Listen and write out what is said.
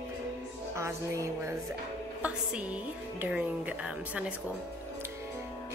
Osney was fussy during Sunday school.